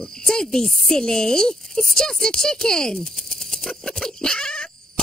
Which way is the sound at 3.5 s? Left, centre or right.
Left.